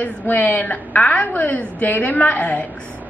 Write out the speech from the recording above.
Is when I was dating my ex.